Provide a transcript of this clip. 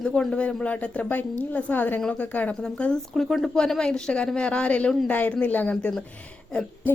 കൊണ്ടുവരുമ്പോഴായിട്ട് എത്ര ഭംഗിയുള്ള സാധനങ്ങളൊക്കെ കാണാം. അപ്പോൾ നമുക്കത് സ്കൂളിൽ കൊണ്ടുപോകാനും ഭയങ്കര ഇഷ്ടമാണ്. കാരണം വേറെ ആരെങ്കിലും ഉണ്ടായിരുന്നില്ല അങ്ങനത്തെ ഒന്നും.